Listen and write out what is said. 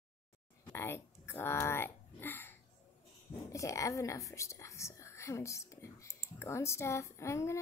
I got, okay, I have enough for stuff, so I'm just gonna go on stuff, and I'm gonna